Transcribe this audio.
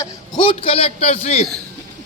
ખુદ કલેક્ટર શ્રી.